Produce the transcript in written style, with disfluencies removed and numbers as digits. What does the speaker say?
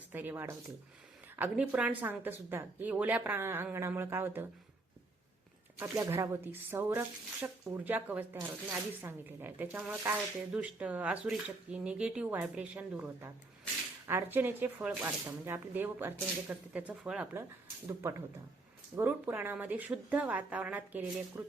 स्थैर्य वाढवते. अग्निपुराण सांगतं सुद्धा की ओल्या अंगणामुळे काय होतं, आपल्या घराभोवती संरक्षक ऊर्जा कवच तयार होतं. मी आधीच सांगितलेलं आहे. त्याच्यामुळे काय होते, दुष्ट आसुरी शक्ती, निगेटिव्ह व्हायब्रेशन दूर होतात. अर्चनेचे फळ वाढतं, म्हणजे आपले देव अर्चना जे करते त्याचं फळ आपलं दुप्पट होतं. गरुड पुराणामध्ये शुद्ध वातावरणात केलेले.